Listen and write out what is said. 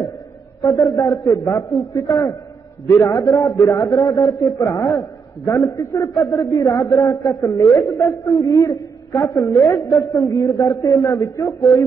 پدر در تے باپو پتا، برادرا برادرا در تے بھرا، زن پسر پدر برادرا کس نیس دستگیر، کس نیس دستگیر در تے ایہناں وچوں کوئی۔